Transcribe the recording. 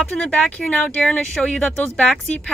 Up in the back here now, Darren, to show you that those back seat